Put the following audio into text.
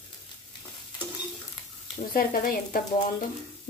చూసారు కదా ఎంత బాగుందో.